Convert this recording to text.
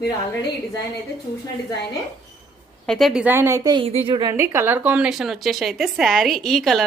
మీరు ఆల్రెడీ ఈ డిజైన్ అయితే చూసిన డిజైనే. అయితే డిజైన్ అయితే ఇది చూడండి. కలర్ కాంబినేషన్ వచ్చేసి అయితే శారీ ఈ కలర్.